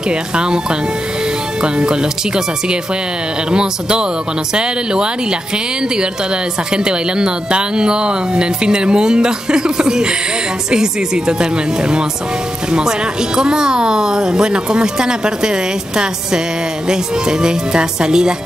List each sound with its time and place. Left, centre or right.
0.1 s speech: right
6.7 s speech: right
13.4 s speech: centre